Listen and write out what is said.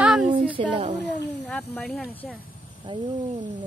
Ayun sila, oh. Ayun.